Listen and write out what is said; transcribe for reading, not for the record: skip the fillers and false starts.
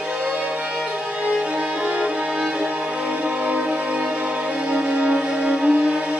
(no speech)